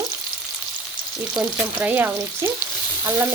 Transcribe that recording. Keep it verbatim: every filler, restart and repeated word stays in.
ఇవి కొంచెం ఫ్రై అవనిచ్చి అల్లం.